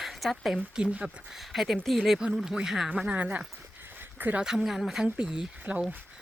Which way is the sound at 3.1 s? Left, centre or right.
Right.